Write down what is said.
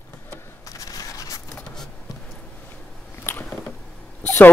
So